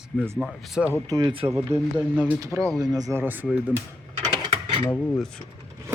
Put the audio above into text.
Не знаю. Все готується в один день на відправлення. Зараз вийдемо на вулицю.